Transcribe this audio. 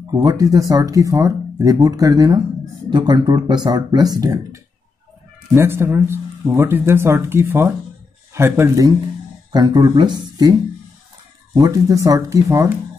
What is the short key for reboot कर देना, तो Control plus Alt plus del। Next friends, what is the short key for hyperlink? Control plus K। What is the short key for